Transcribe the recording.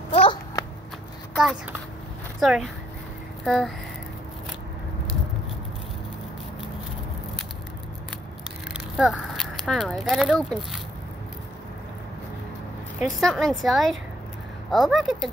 Oh, guys, sorry. Oh, finally, I got it open. There's something inside. Oh, I get the.